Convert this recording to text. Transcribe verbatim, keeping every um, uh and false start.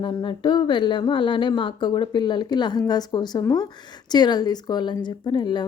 అన్నట్టు వెళ్ళాము. అలానే మా అక్క కూడా పిల్లలకి లెహంగాస్ కోసము చీరలు తీసుకోవాలని చెప్పని వెళ్ళాము.